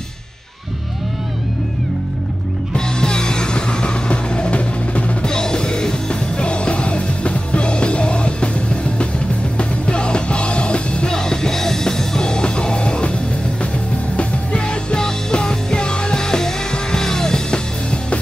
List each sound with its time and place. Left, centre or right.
2.7 s music: centre
5.2 s music: centre
11.1 s music: centre
14.1 s music: left